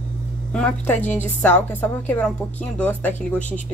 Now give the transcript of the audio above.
Uma pitadinha de sal, que é só pra quebrar um pouquinho o doce, dar aquele gostinho especial.